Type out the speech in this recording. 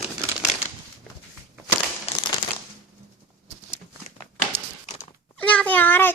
안녕하세요.